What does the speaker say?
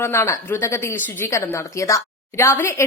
തുറന്നാണ് ദ്രുതഗതിയിൽ ശുചീകരണം നടത്തിയത്. രാവിലെ.